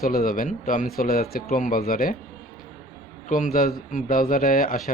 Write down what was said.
চলে যাবেন। তো আমি চলে যাচ্ছি ক্রোম ব্রাউজারে। ক্রোম ব্রাউজারে আসার